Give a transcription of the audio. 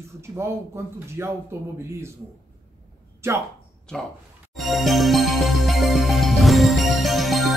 Futebol quanto de automobilismo. Tchau! Tchau.